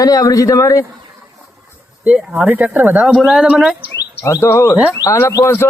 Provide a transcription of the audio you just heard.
એની આબરૂ છે તમારી? એ હારી ટ્રેક્ટર વધારવા બોલાયા હતા મને. હા તો હું હે? આના 500.